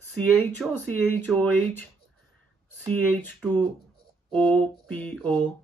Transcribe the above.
CHO, CHOH, CH2O PO।